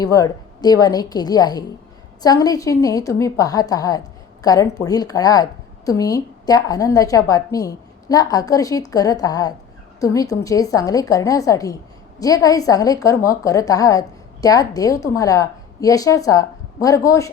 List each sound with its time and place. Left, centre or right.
0.0 s a woman's voice: centre